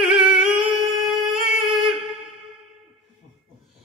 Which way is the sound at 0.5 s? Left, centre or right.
Centre.